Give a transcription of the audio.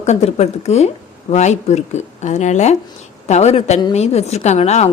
பக்கம் திருப்பறதுக்கு வாய்ப்பு இருக்குது. அதனால் தவறு தன்மை வச்சுருக்காங்கன்னா.